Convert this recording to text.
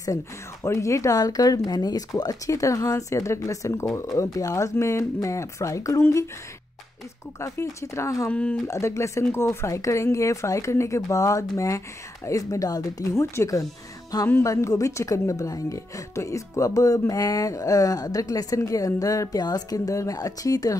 और ये डालकर मैंने इसको अच्छी तरह से अदरक लहसुन को प्याज में मैं फ्राई करूँगी। इसको काफ़ी अच्छी तरह हम अदरक लहसुन को फ्राई करेंगे। फ्राई करने के बाद मैं इसमें डाल देती हूँ चिकन। हम बंद गोभी चिकन में बनाएंगे। तो इसको अब मैं अदरक लहसुन के अंदर प्याज के अंदर मैं अच्छी तरह।